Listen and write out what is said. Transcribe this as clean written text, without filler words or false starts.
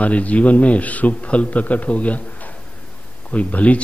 हमारे जीवन में शुभ फल प्रकट हो गया, कोई भली।